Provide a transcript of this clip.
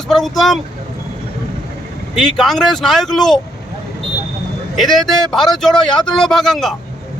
ప్రభుత్వం, ఈ కాంగ్రెస్ నాయకులు ఏదైతే భారత్ జోడో యాత్రలో భాగంగా